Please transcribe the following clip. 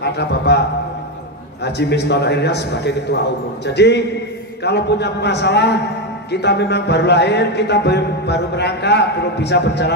Ada Bapak Haji Mistono Ilyas sebagai ketua umum. Jadi kalau punya masalah, kita memang baru lahir, kita baru merangkak, belum bisa berjalan.